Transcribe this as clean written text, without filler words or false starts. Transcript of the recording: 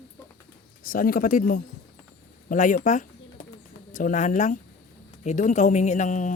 Saan yung kapatid mo? Malayo pa? Sa unahan lang? Eh doon ka humingi ng